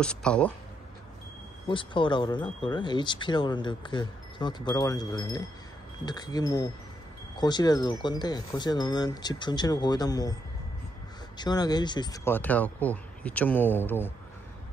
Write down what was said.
Horsepower? Horsepower라고 그러나? 그거를 HP라고 그러는데 그게 정확히 뭐라고 하는지 모르겠네. 근데 그게 뭐 거실에도 놓을 건데 거실에 놓으면 집 전체를 거의 다 뭐 시원하게 해줄 수 있을 것 같아갖고 2.5로.